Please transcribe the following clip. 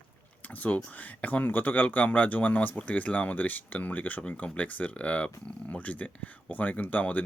So এখন গতকালকে আমরা জুমার নামাজ পড়তে গেছিলাম আমাদের ইস্টার্ন মল্লিকা শপিং কমপ্লেক্সের মসজিদে। ওখানে কিন্তু আমাদের।